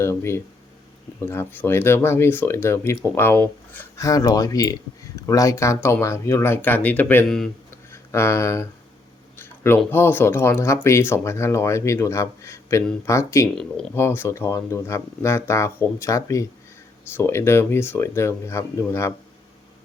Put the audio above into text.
มพี่ ดูนะครับ สวยเดิมมากพี่สวยเดิมพี่ผมเอา500พี่ รายการต่อมาพี่รายการนี้จะเป็น หลวงพ่อโสธรนะครับ ปี 2500 พี่ดูครับ เป็นพระกิ่งหลวงพ่อโสธรดูครับ หน้าตาคมชัดพี่ สวยเดิมพี่สวยเดิมนะครับดูนะครับ